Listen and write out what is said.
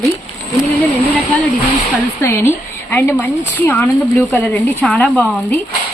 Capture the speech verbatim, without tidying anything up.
ఎందుకంటే రెండు రకాల డిజైన్స్ కలుస్తాయని. అండ్ మంచి ఆనంద బ్లూ కలర్ అండి, చాలా బాగుంది.